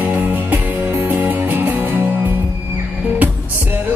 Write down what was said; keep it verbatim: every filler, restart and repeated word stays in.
Said.